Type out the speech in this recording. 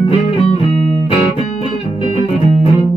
(no speech)